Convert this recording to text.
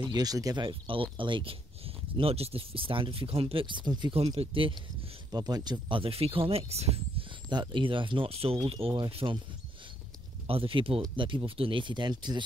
Usually give out like not just the standard free comic books from Free Comic Book Day, but a bunch of other free comics that either I've not sold or from other people that people have donated into the